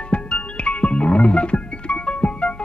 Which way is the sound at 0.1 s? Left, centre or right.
Left.